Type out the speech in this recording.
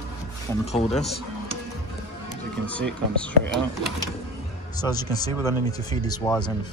From Torlesse. As you can see, it comes straight out. So as you can see, we're going to need to feed these wires in.